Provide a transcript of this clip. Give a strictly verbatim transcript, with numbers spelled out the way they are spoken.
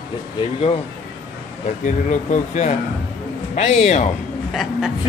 There we go. Let's get a little closer. Bam!